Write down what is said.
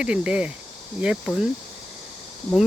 인데 예쁜.